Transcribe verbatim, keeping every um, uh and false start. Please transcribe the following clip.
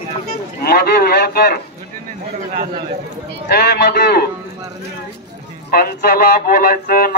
मधु हिवळकर, ए मधु, पंचाला बोलायचं.